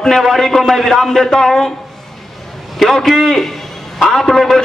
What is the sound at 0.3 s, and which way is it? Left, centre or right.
A man's voice, centre.